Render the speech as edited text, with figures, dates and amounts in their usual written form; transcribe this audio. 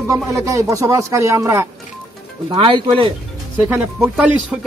এলাকায় বসবাসকারী আমরা নাই করে সেখানে 45 হইতে।